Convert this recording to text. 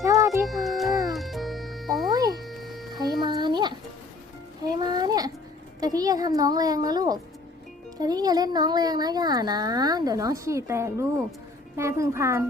สวัสดีค่ะ โอ้ย ใครมาเนี่ย ใครมาเนี่ยกะทิอย่าทำน้องแรงนะลูก กะทิอย่าเล่นน้องแรงนะอย่านะ เดี๋ยวน้องฉี่แตกลูก แม่เพิ่งพาน